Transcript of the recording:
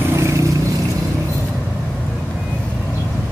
(no speech)